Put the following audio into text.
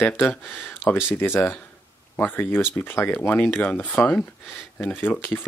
Adapter. Obviously there's a micro USB plug at one end to go in the phone, and if you look carefully